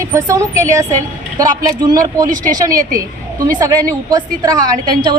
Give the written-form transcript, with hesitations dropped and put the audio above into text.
फसवणूक केली असेल तर आपल्या जुन्नर पोलीस स्टेशन येथे तुम्ही सगळ्यांनी उपस्थित राहा आणि त्यांच्यावर.